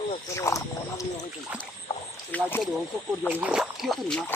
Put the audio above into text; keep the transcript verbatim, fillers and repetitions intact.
লাগিয়ে দেবো, চক্কর দিয়ে। কি।